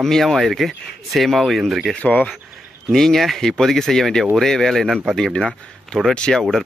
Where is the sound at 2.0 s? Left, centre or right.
Left.